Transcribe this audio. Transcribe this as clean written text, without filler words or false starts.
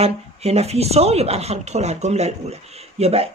هنا في so، يبقى أنا هندخل على الجملة الأولى. يبقى.